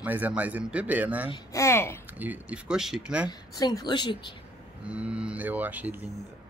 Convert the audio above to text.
Mas é mais MPB, né? É. E ficou chique, né? Sim, ficou chique. Eu achei linda.